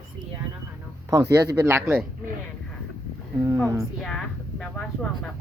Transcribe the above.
เสียเนาะค่ะเนาะ ท้องเสียสิเป็นหลักเลย แม่นค่ะ อืม ท้องเสียแบบว่าช่วงแบบ